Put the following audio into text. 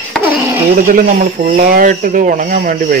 കൂടുതലും നമ്മൾ ഫുള്ളായിട്ട് ഇത് ഉണങ്ങാൻ വേണ്ടി.